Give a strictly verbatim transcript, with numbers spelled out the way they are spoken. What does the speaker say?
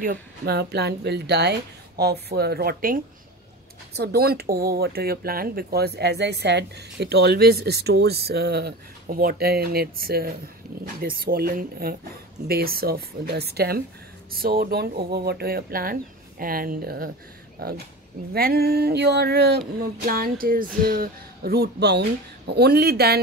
Your uh, plant will die of uh, rotting. So don't overwater your plant, because as I said, it always stores uh, water in its uh, this swollen uh, base of the stem. So don't overwater your plant. And uh, uh, when your uh, plant is uh, root bound, only then.